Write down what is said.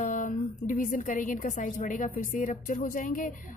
Division करेंगे, इनका size बढ़ेगा, फिर से ये रप्चर हो जाएंगे।